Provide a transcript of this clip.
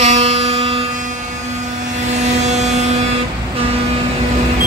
(no speech)